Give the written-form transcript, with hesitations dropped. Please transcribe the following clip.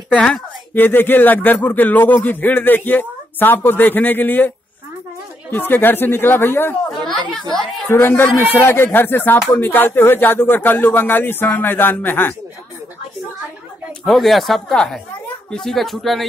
हैं। ये देखिए लखधरपुर के लोगों की भीड़ देखिए सांप को देखने के लिए। किसके घर से निकला भैया? सुरेंद्र मिश्रा के घर से सांप को निकालते हुए जादूगर कल्लू बंगाली इस समय मैदान में हैं। हो गया, सबका है, किसी का छूटा नहीं।